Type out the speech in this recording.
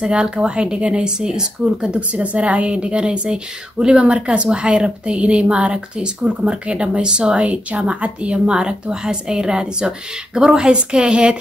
Sagaalka waxay dhiganaysay iskuulka dugsiga sare ayay dhiganaysay. Weliba markaas waxay rabtay inay, ma aragtay, iskuulka markay dhammayso ay jaamacad iyo, ma aragta, waxaas ay raadiso. Gabar waxay iska ahayd.